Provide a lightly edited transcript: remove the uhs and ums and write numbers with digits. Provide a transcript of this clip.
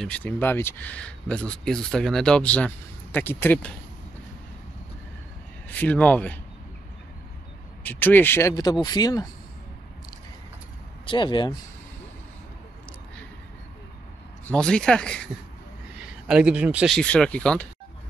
Będziemy się tym bawić. Jest ustawione dobrze. Taki tryb filmowy. Czy czuję się, jakby to był film? Czy ja wiem? Może i tak. Ale gdybyśmy przeszli w szeroki kąt.